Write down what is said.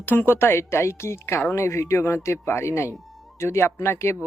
প্রথম কথা এটাই, কি কারণে ভিডিও বানাতে পারি নাই। যদি আপনাকে।